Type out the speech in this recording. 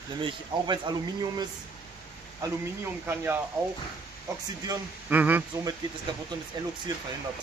Nämlich, auch wenn es Aluminium ist, Aluminium kann ja auch oxidieren, somit geht es kaputt und das Eloxieren verhindert.